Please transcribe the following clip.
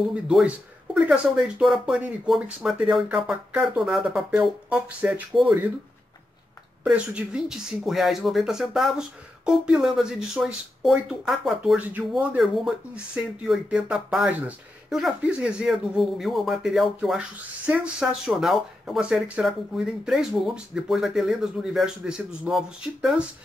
Volume 2. Publicação da editora Panini Comics, material em capa cartonada, papel offset colorido. Preço de R$ 25,90, compilando as edições 8 a 14 de Wonder Woman em 180 páginas. Eu já fiz resenha do volume 1, é um material que eu acho sensacional. É uma série que será concluída em 3 volumes, depois vai ter Lendas do Universo DC dos Novos Titãs.